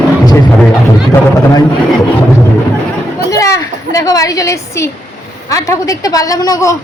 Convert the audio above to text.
বিশেষভাবে আন্তরিক কৃতজ্ঞতা জানাই। সাথে সাথে বন্ধুরা দেখো বাড়ি চলে এসেছি, আর ঠাকুর দেখতে পারলাম না গো।